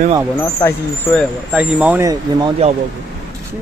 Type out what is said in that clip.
င်းမှာပေါ့နော် တိုက်စီဆွဲရပေါ့ တိုက်စီမောင်းတဲ့ရင်မောင်းတယောက်ပေါ့ကို။